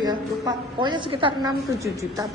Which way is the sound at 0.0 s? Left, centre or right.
Centre.